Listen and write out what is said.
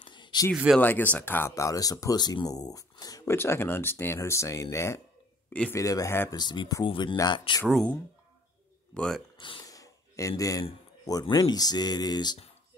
She feel like it's a cop-out, it's a pussy move, which I can understand her saying that if it ever happens to be proven not true. But, and then what Remy said is,